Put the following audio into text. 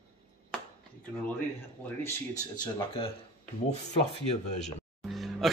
You can already see it's like a more fluffier version.